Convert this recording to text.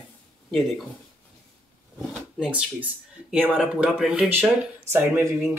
ये देखो next piece, ये हमारा पूरा printed shirt, side में वीविंग।